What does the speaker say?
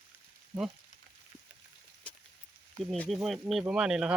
คลิปนี้มีประมาณนี้แหละครับ